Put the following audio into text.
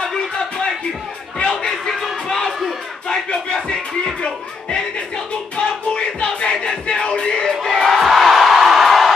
Bagulho tá punk. Eu desci do palco, mas meu verso é incrível. Ele desceu do palco e também desceu o nível.